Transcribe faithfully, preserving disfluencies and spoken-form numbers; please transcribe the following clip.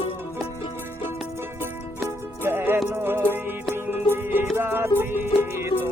কেন এই পিঞ্জিরাতে?